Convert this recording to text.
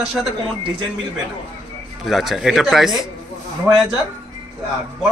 সাথে কোনো ডিজাইন মিলবে না। আচ্ছা, এটা প্রাইস 9000। আর।